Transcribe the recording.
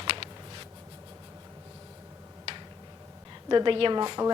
Додаємо.